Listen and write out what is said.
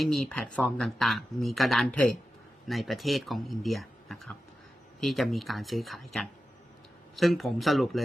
มีแพลตฟอร์มต่างๆ มีกระดานเทรดในประเทศของอินเดียนะครับ ที่จะมีการซื้อขายกัน ซึ่งผมสรุปเลย